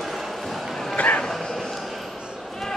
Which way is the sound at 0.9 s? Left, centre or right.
Left.